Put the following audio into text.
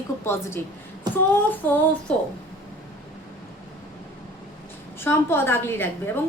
খুব পজিটিভ। 444, সম্পদ আগলিয়ে রাখবে এবং।